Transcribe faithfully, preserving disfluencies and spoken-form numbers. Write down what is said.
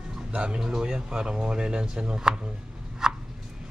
Daming luya para mawala yung lansa ng karne.